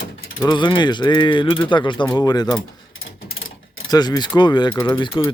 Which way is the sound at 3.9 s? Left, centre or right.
Left.